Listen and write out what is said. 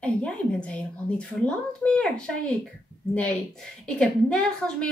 En jij bent helemaal niet verlamd meer, zei ik. Nee, ik heb nergens meer.